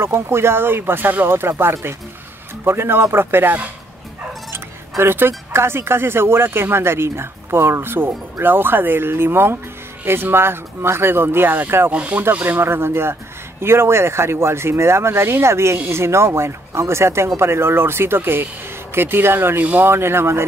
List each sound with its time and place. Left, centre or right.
0.0 s speech: right
11.9 s speech: centre
12.4 s speech: right